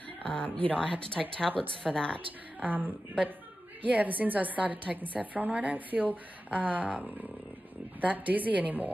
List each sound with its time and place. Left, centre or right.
0.2 s speech: left
1.0 s speech: centre
1.8 s speech: centre
2.6 s a woman's voice: right